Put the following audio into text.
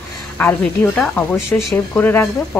আর ভিডিওটা অবশ্যই সেভ করে রাখবে।